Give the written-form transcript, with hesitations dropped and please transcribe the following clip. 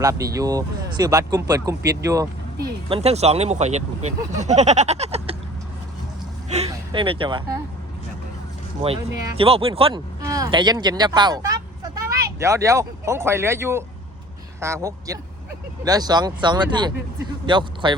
รับดีอยู่ซื้อบัตรกลุ่มเปิดกลุ่มปิดอยู่ ติ มันทั้งสองนี่มันข่อยเฮ็ดหมู่เพิ่น ได้ไหมจ๊ะวะ ฮะ มวย เอาเนี่ย สิเว้าพื้นคน เออ ใจเย็นๆอย่าเป่า stop stop ไว้ เดี๋ยวเดี๋ยวของข่อยเหลืออยู่5 6 7เหลือ2 นาทีเดี๋ยวข่อย